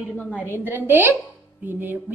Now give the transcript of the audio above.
നരേന്ദ്രന്റെ.